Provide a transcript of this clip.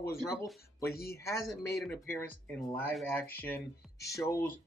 Wars Rebels, but he hasn't made an appearance in live action shows.